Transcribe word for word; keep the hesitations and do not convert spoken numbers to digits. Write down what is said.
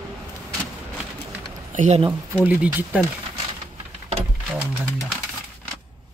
Ayan o, fully digital. Oh, ang ganda.